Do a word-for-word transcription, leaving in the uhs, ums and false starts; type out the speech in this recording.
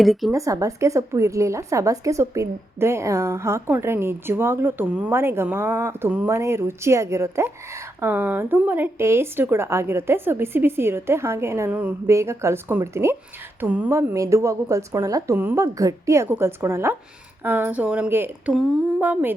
ಇದಕ್ಕಿನ್ನ ಸಬ್ಬಸಿಗೆ ಸೊಪ್ಪು ಇರಲಿಲ್ಲ. ಸಬ್ಬಸಿಗೆ ಸೊಪ್ಪು ಇದ್ದರೆ ಹಾಕ್ಕೊಂಡ್ರೆ ನಿಜವಾಗ್ಲೂ ತುಂಬಾ ಘಮ, ತುಂಬಾ ರುಚಿಯಾಗಿರುತ್ತೆ, ತುಂಬಾ ಟೇಸ್ಟು ಕೂಡ ಆಗಿರುತ್ತೆ. ಸೊ ಬಿಸಿ ಬಿಸಿ ಇರುತ್ತೆ, ಹಾಗೆ ನಾನು ಬೇಗ ಕಲಿಸ್ಕೊಂಡ್ಬಿಡ್ತೀನಿ. ತುಂಬ ಮೆದುವಾಗೂ ಕಲಿಸ್ಕೊಳಲ್ಲ, ತುಂಬ ಗಟ್ಟಿಯಾಗೂ ಕಲಿಸ್ಕೊಳಲ್ಲ. ಸೊ ನಮಗೆ ತುಂಬ.